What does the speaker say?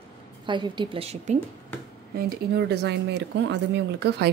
550 plus shipping. And இன்னொரு டிசைனுமே இருக்கும், அதுவுமே உங்களுக்கு 5.